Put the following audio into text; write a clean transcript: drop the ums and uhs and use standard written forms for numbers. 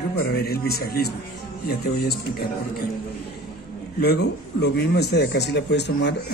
Para ver el visajismo, ya te voy a explicar por qué. Luego, lo mismo esta de acá sí la puedes tomar.